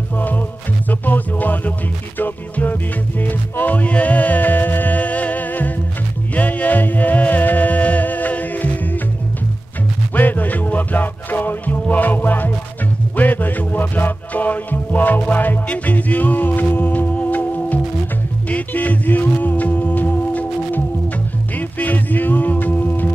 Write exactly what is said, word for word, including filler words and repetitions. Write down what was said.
Fall. Suppose you want to pick it up, it's your business. Oh yeah, yeah, yeah, yeah. Whether you are black or you are white, whether you are black or you are white, it is you, it is you, it is you.